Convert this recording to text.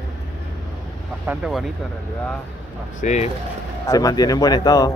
Bastante bonito en realidad. Sí, se mantiene en buen estado.